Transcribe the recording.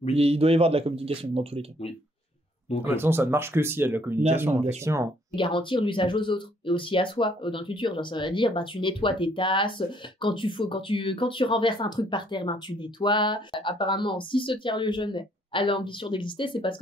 Oui. Il doit y avoir de la communication dans tous les cas. Oui. Donc, de toute façon, ça ne marche que s'il y a de la communication, Non, bien sûr. Effectivement. Garantir l'usage aux autres et aussi à soi dans le futur. Genre, ça veut dire, bah, tu nettoies tes tasses, quand tu renverses un truc par terre, ben, tu nettoies. Apparemment, si ce tiers-lieu jeune a l'ambition d'exister, c'est parce